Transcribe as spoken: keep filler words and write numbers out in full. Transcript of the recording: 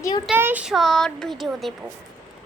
ভিডিওটাই short video দেব।